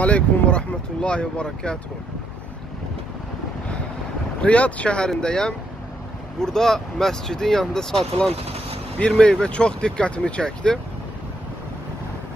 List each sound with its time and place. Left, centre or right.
0.0 s speech: left
4.4 s speech: left; by 8.1 s centre
9.0 s speech: left